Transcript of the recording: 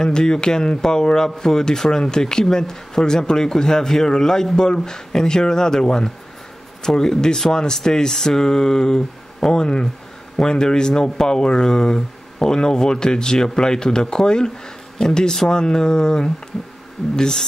And you can power up different equipment. For example, you could have here a light bulb and here another one. For this one stays on when there is no power or no voltage applied to the coil, and this one, this